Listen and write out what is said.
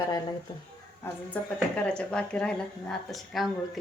करायला इथं अजून चपात्या करायच्या बाकी राहिल्यात. मी आताशी आंघोळ.